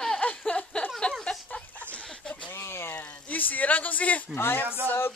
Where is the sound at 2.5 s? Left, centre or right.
Left.